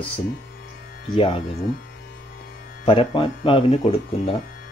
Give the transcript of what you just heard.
യാഗവും പരമാത്മാവിന് കൊടുക്കുന്ന.